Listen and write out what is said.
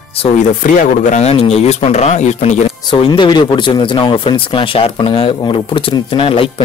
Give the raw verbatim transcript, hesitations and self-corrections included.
So இதை ஃப்ரீயாக கொடுக்குறாங்க, நீங்கள் யூஸ் பண்ணுறான் யூஸ் பண்ணிக்கிறேன். ஸோ இந்த வீடியோ பிடிச்சிருந்துச்சுன்னா உங்கள் ஃப்ரெண்ட்ஸ்க்குலாம் ஷேர் பண்ணுங்கள். உங்களுக்கு பிடிச்சிருந்துச்சுன்னா லைக் பண்ணி.